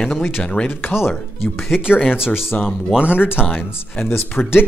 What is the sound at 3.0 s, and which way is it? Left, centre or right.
Speech, right.